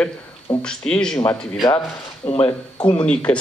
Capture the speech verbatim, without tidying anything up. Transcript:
Um prestígio, uma atividade, uma comunicação.